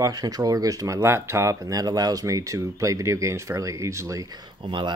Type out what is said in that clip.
Xbox controller goes to my laptop, and that allows me to play video games fairly easily on my laptop.